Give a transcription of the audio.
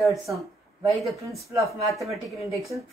Third sum. By the principle of mathematical induction,